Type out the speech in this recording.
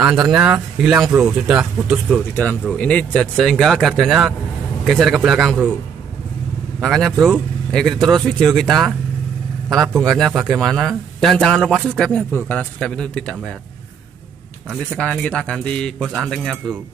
Anternya hilang bro, sudah putus bro di dalam bro. Ini sehingga gardannya geser ke belakang bro. Makanya bro, ikuti terus video kita cara bongkarnya bagaimana, dan jangan lupa subscribe-nya bro, karena subscribe itu tidak bayar. Nanti sekalian kita ganti bos antingnya bro.